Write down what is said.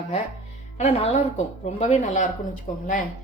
ஆனால் நல்லாயிருக்கும், ரொம்பவே நல்லாயிருக்கும்னு வச்சுக்கோங்களேன்.